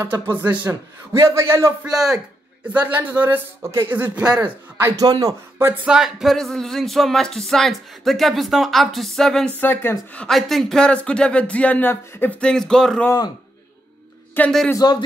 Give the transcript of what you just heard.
After position. We have a yellow flag. Is that Lando Norris? Okay, is it Perez? I don't know. But Perez is losing so much to Sainz. The gap is now up to 7 seconds. I think Perez could have a DNF if things go wrong. Can they resolve